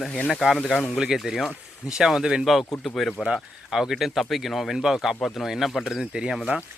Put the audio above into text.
என்ன காரணத்துக்காகனு உங்களுக்கே தெரியும். நிஷா வந்து வெண்பாவை கூப்பிட்டு போயிட போகிறா. அவகிட்ட தப்பிக்கணும், வெண்பாவை காப்பாற்றணும், என்ன பண்ணுறதுன்னு தெரியாமல் தான்.